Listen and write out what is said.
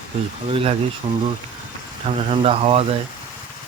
বেশ ভালোই লাগে, সুন্দর ঠান্ডা ঠান্ডা হাওয়া দেয়।